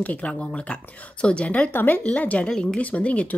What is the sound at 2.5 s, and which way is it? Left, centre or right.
Speech, centre.